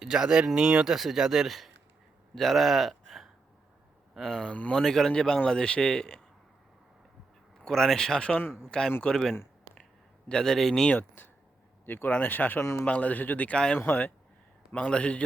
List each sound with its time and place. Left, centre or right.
0.0 s speech: centre
4.4 s a man's voice: centre
7.6 s a man's voice: centre
10.2 s a man's voice: centre
10.9 s speech: left
13.8 s speech: left
14.7 s a man's voice: centre